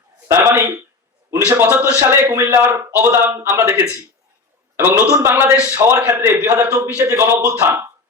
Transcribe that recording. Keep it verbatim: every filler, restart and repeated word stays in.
তার মানে উনিশশো পঁচাত্তর সালে কুমিল্লার অবদান আমরা দেখেছি এবং নতুন বাংলাদেশ হওয়ার ক্ষেত্রে দুই হাজার চব্বিশে যে গণ অভ্যুত্থান।